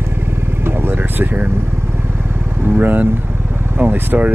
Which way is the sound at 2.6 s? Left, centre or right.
Right.